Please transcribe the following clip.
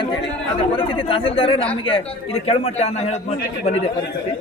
ಅಂತೇಳಿ. ಆದರೆ ಪರಿಸ್ಥಿತಿ ತಹಸೀಲ್ದಾರೇ ನಮಗೆ ಇದು ಕೆಳಮಟ್ಟ ಅನ್ನೋ ಹೇಳೋದು ಮಟ್ಟಕ್ಕೆ ಬಂದಿದೆ ಪರಿಸ್ಥಿತಿ.